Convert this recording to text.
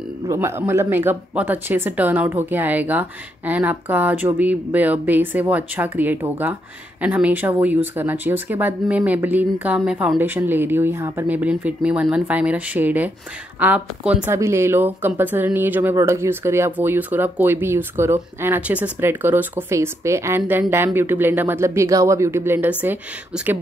मतलब मेकअप बहुत अच्छे से टर्न आउट होके आएगा एंड आपका जो भी बेस है वो अच्छा क्रिएट होगा एंड हमेशा वो यूज़ करना चाहिए। उसके बाद मैं मेबलिन का मैं फाउंडेशन ले रही हूँ। यहाँ पर Maybelline fit me 115 मेरा शेड है। आप कौन सा भी ले लो, कंपलसरी नहीं है जो मैं प्रोडक्ट यूज़ करी आप वो यूज़ करो, आप कोई भी यूज़ करो एंड अच्छे से स्प्रेड करो उसको फेस पे। And then damp beauty blender, मतलब भीगा हुआ ब्यूटी ब्लेंडर से उसके।